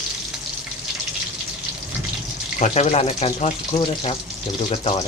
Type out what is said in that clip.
ขอใช้เวลาในการทอดสักครู่นะครับ เดี๋ยวมาดูกันต่อ